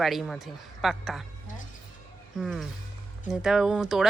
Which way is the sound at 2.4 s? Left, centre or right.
Centre.